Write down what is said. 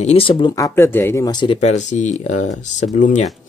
Ini sebelum update ya, ini masih di versi sebelumnya.